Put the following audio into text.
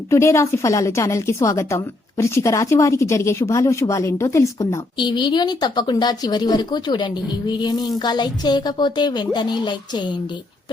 Today రాశి ఫలాలు channel కి స్వాగతం. వృశ్చిక రాశి వారికి జరిగే శుభాలో శుభాలేంటో తెలుసుకుందాం. ఈ వీడియోని తప్పకుండా చివరి వరకు చూడండి. ఈ వీడియోని ఇంకా లైక్ చేయకపోతే వెంటనే లైక్ చేయండి.